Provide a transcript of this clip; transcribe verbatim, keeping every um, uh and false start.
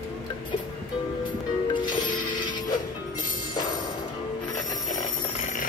(no speech)